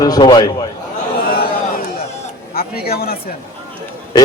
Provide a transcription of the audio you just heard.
সবাই? আপনি কেমন আছেন?